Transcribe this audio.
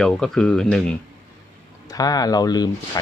ยวก็คือ 1 ถ้าเราลืมขัน